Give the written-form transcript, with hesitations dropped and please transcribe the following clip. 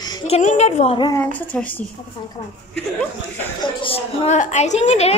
Can we get water? I'm so thirsty. Okay, fine, come on. I think I didn't.